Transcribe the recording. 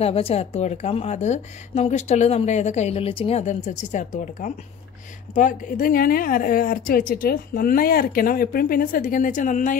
റവ ചേർത്ത് കൊടുക്കാം. അത് നമുക്കിഷ്ടമുള്ളത് നമ്മുടെ ഏതാ കയ്യിലുള്ള വെച്ചെങ്കിൽ അതനുസരിച്ച് ചേർത്ത് കൊടുക്കാം. അപ്പോൾ ഇത് ഞാൻ അരച്ച് വെച്ചിട്ട് നന്നായി അരയ്ക്കണം. എപ്പോഴും പിന്നെ ശ്രദ്ധിക്കുന്നത് വെച്ചാൽ നന്നായി